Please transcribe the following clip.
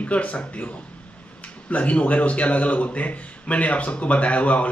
कर सकते हो। प्लगइन वगैरह उसके अलग अलग होते हैं, मैंने आप सबको बताया हुआ।